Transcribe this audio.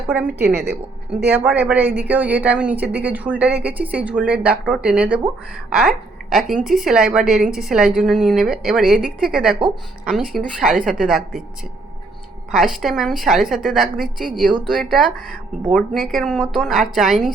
করে আমি টেনে দেবো। দেওয়ার পর এবারে এইদিকেও যেটা আমি নিচের দিকে ঝুলটা রেখেছি সেই ঝুলের দাগটাও টেনে দেবো। আর 1 ইঞ্চি সেলাই বা 1.5 ইঞ্চি সেলাইয়ের জন্য নিয়ে নেবে। এবার এদিক থেকে দেখো আমি কিন্তু 7.5 দাগ দিচ্ছি। ফার্স্ট টাইম আমি 7.5 দাগ দিচ্ছি, যেহেতু এটা বোট নেকের মতন আর চাইনিজ।